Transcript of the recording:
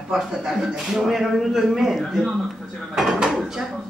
Posta da lì. Non mi era venuto in mente. Lucia.